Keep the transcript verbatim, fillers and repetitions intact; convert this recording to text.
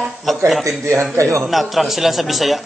Magkaintindihan kayo. Na-attract sila sa Bisaya.